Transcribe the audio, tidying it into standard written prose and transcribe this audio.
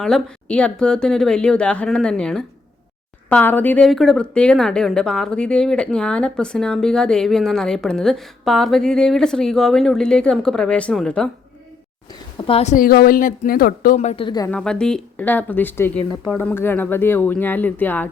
ഈ അത്ഭുതത്തിനൊരു വലിയ ഉദാഹരണം തന്നെയാണ്. പാർവതീദേവിക്കൂടെ പ്രത്യേക നടയുണ്ട്. പാർവതീദേവിയുടെ ജ്ഞാനപ്രസൂനാംബിക ദേവി എന്നാണ് അറിയപ്പെടുന്നത്. പാർവതീദേവിയുടെ ശ്രീകോവിലിന്റെ ഉള്ളിലേക്ക് നമുക്ക് പ്രവേശനമുണ്ട് കേട്ടോ. അപ്പോൾ ആ ശ്രീകോവിലിന് തൊട്ട് മുമ്പായിട്ടൊരു ഗണപതിയുടെ പ്രതിഷ്ഠയൊക്കെയുണ്ട്. അപ്പോൾ അവിടെ നമുക്ക് ഗണപതിയെ ഊഞ്ഞാലിരുത്തി.